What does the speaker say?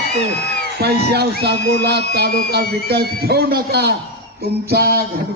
पैशावर सांगोला तालुका विकत घेऊ नका. तुमचा.